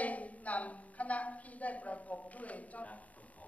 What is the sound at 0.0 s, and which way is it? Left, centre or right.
A woman's voice, left.